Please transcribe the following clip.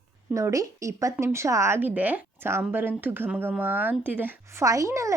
ನೋಡಿ, 20 ನಿಮಿಷ ಆಗಿದೆ. ಸಾಂಬಾರಂತೂ ಘಮ ಘಮ ಅಂತಿದೆ. ಫೈನಲ್.